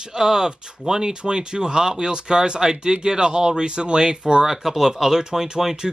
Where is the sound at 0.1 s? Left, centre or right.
Centre.